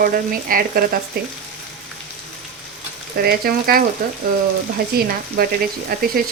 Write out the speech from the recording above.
Powder मी add करत असते. तर याच्यामुळे काय होतं, भाजी ना बटाट्याची अतिशय.